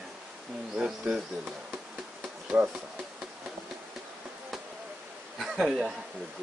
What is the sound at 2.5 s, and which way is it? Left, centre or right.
Speech, right.